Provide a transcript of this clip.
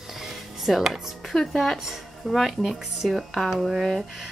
So let's put that right next to our